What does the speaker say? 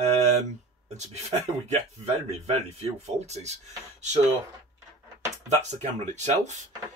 And to be fair, we get very, very few faulties. So that's the camera itself.